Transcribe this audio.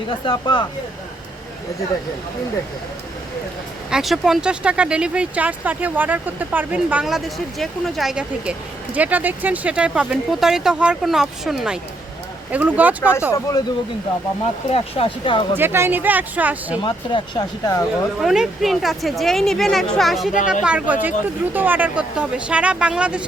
ঠিক আছে আপা, এই যে দেখেন, প্রিন্ট দেখেন। 150 টাকা ডেলিভারি চার্জ পাঠিয়ে অর্ডার করতে পারবেন বাংলাদেশের যে কোনো জায়গা থেকে। যেটা দেখছেন সেটাই পাবেন, প্রতারিত হওয়ার কোনো অপশন নাই। এগুলো গজ কত? প্রাইসটা বলে দেবো কিন্তু আপা, মাত্র 180 টাকা গজ। যেটাই নেবে 180। হ্যাঁ, মাত্র 180 টাকা গজ। অনেক প্রিন্ট আছে, যেই নেবেন 180 টাকা পার গজ। একটু দ্রুত অর্ডার করতে হবে, সারা বাংলাদেশে।